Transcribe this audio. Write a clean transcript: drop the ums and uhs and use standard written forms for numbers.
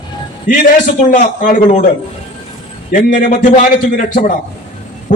ഈ ദേശത്തുള്ള ആളുകളോട് എങ്ങനെ മദ്യപാനത്തിൽ നിന്ന് രക്ഷപ്പെടാം?